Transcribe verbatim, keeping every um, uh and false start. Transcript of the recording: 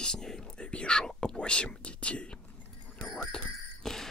С ней вижу восемь детей. Вот.